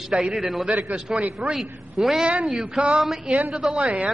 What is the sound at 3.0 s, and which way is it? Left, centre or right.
Speech, centre.